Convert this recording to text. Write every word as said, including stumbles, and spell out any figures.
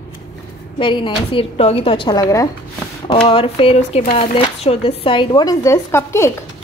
Very nice. ये doggy तो अच्छा लग रहा है। और फिर उसके बाद let's show this side. What is this? Cupcake.